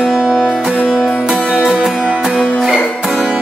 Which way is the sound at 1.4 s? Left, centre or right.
Left.